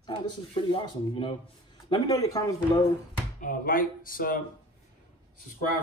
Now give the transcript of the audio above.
Oh, this is pretty awesome, you know. Let me know your comments below. Like, sub, subscribe.